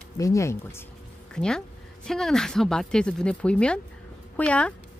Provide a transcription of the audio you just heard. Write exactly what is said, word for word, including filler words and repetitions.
매니아인 거지. 그냥 생각나서 마트에서 눈에 보이면 호야.